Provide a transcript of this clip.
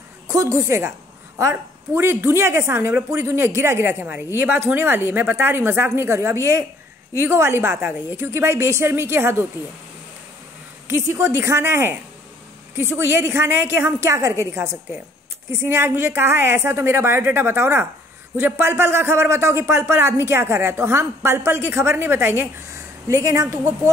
खुद घुसेगा और पूरी दुनिया के सामने, मतलब पूरी दुनिया गिरा गिरा के मारेगी। ये बात होने वाली है, मैं बता रही हूँ, मजाक नहीं कर रही हूँ। अब ये ईगो वाली बात आ गई है, क्योंकि भाई बेशर्मी की हद होती है। किसी को दिखाना है, किसी को ये दिखाना है कि हम क्या करके दिखा सकते हैं। किसी ने आज मुझे कहा है ऐसा, तो मेरा बायोडाटा बताओ ना, मुझे पल पल का खबर बताओ कि पल पल आदमी क्या कर रहा है। तो हम पल पल की खबर नहीं बताएंगे, लेकिन हम तुमको पोल।